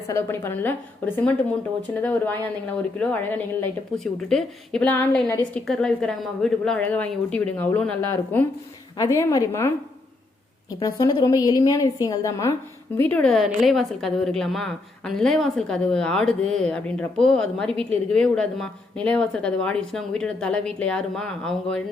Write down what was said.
செலவு பண்ணி பண்ணல. ஒரு சிமெண்ட் மூட்டை ஒரு சின்னதாக ஒரு வாங்கியிருந்தீங்களா 1 கிலோ, அழகாக நீங்கள் லைட்டாக பூசி விட்டுட்டு, இப்போலாம் ஆன்லைன் நிறைய ஸ்டிக்கர்லாம் விற்கிறாங்கம்மா, வீடு ஃபுல்லாக அழகாக வாங்கி ஒட்டி விடுங்க, அவ்வளோ நல்லாயிருக்கும். அதே மாதிரிம்மா இப்போ நான் சொன்னது ரொம்ப எளிமையான விஷயங்கள் தான்மா. வீட்டோட நிலைவாசல் கதவு இருக்குல்லாமா, அந்த நிலைவாசல் கதவு ஆடுது அப்படின்றப்போ அது மாதிரி வீட்டில் இருக்கவே கூடாதுமா. நிலைவாசல் கதவு ஆடிடுச்சுன்னா உங்கள் வீட்டோட தலை வீட்டில் யாருமா, அவங்க.